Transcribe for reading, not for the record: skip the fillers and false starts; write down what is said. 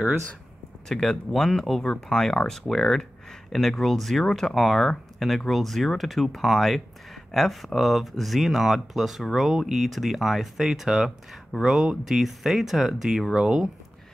To get 1 over pi r squared, integral 0 to r, integral 0 to 2 pi, f of z naught plus rho e to the I theta, rho d theta d rho.